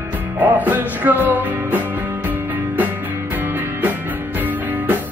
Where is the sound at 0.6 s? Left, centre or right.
Right.